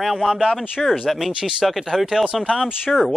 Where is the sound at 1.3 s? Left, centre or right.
Right.